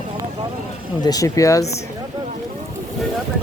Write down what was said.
দেশি পেঁয়াজ।